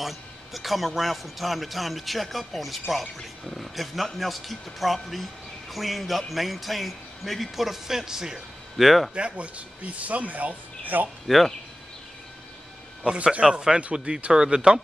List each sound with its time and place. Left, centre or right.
0.0 s speech: centre
9.1 s speech: right
11.2 s speech: centre
13.0 s speech: centre